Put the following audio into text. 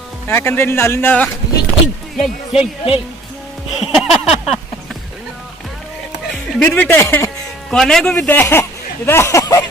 ಯಾಕಂದ್ರೆ ಇಲ್ಲಿಂದ ಅಲ್ಲಿಂದ ಬಿದ್ಬಿಟ್ಟೆ, ಕೊನೆಗೂ ಬಿದ್ದೆ. ಇದೆ.